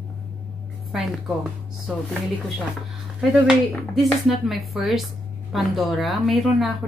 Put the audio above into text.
Friend ko. So, pinili ko siya. By the way, this is not my first Pandora. Mayroon na ako.